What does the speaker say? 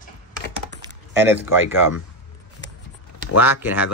And it's like, black and has